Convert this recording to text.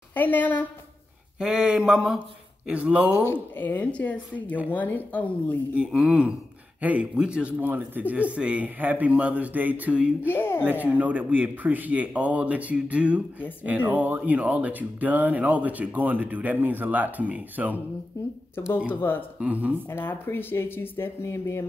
Hey, Nana. Hey, Mama. It's Lowell. And Jesse, your one and only. Hey, we just wanted to just say happy Mother's Day to you. Yeah. Let you know that we appreciate all that you do. and Yes, we do. All, you know, all that you've done and all that you're going to do. That means a lot to me. So, To both of us. And I appreciate you, Stephanie, and being